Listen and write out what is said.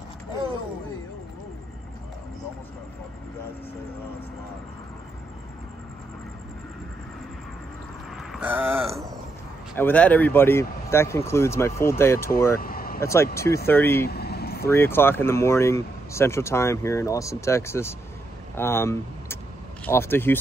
Oh! I was almost gonna fuck you guys and say slide. And with that, everybody, that concludes my full day of tour. That's like 2:30, 3 o'clock in the morning, Central Time here in Austin, Texas. Off to Houston.